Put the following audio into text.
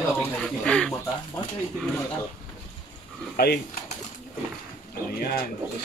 Itim yung mata? Bakit kaya itim yung mata? Ay. Ayan.